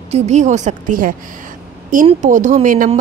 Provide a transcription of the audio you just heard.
भी हो सकती है। इन पौधों में नंबर।